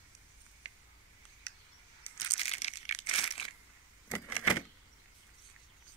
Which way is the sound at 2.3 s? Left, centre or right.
Centre.